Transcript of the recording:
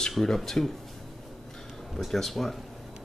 Screwed up too. But guess what?